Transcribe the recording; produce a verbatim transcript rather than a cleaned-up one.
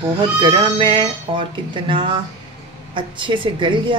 बहुत गर्म है और कितना अच्छे से गल गया।